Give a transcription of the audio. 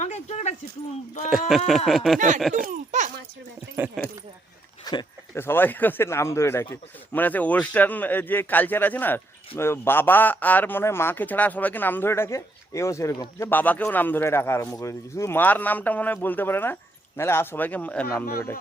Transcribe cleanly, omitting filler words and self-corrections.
আমাকে একটু আগে ডাকছে টুম্পা। না, টুম্পা। মাছের ব্যাগটাই হ্যান্ডেল রাখা। তো সবাইকে সে নাম ধরে ডাকে, মানে সে ওয়েস্টার্ন যে কালচার আছে না, বাবা আর মনে হয় মাকে ছাড়া সবাইকে নাম ধরে ডাকে, এও সেরকম যে বাবাকেও নাম ধরে ডাকা আরম্ভ করে দিয়েছে। শুধু মার নামটা মনে হয় বলতে পারে না, নাহলে আর সবাইকে নাম ধরে ডাকে।